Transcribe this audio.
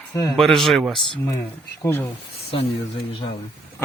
Це Бережи вас. ми в школу з Сонією заїжджали.